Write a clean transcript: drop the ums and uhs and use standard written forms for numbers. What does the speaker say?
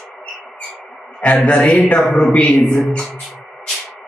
at the rate of rupees.